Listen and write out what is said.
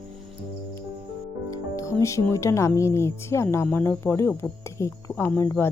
তো আমি সিমুইটা নামিয়ে নিয়েছি, আর নামানোর পরে ওপর থেকে একটু আমন্ড।